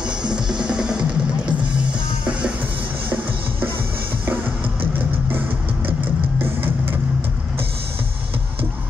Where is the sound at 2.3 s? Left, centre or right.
Centre.